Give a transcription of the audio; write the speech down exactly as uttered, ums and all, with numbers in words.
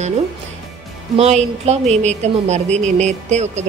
మా ఇంట్లో మేమైతే మా మరిది నేనైతే ఒక.